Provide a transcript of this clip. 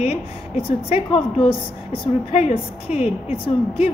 It will take off those, it will repair your skin, it will give.